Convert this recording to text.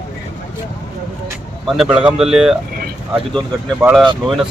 ಮೊನ್ನೆ ಬೆಳಗಾಂದಲ್ಲಿ ಆಗಿದ್ದೊಂದು ಘಟನೆ ಭಾಳ ನೋವಿನ.